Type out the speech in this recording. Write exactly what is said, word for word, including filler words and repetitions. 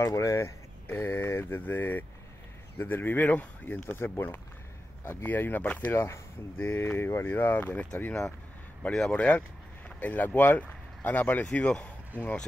Árboles eh, desde, desde el vivero, y entonces, bueno, aquí hay una parcela de variedad de nectarina, variedad boreal, en la cual han aparecido unos